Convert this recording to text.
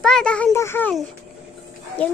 Pa, dahan-dahan.